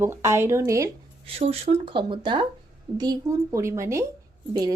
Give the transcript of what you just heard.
আয়রনের শোষণ ক্ষমতা দ্বিগুণ পরিমাণে বেড়ে।